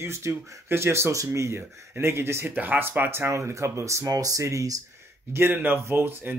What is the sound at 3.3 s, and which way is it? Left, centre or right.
Speech, right.